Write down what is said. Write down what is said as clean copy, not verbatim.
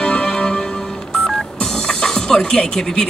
Porque hay que vivir.